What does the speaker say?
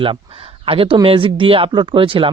আগে তো ম্যাজিক দিয়ে আপলোড করেছিলাম।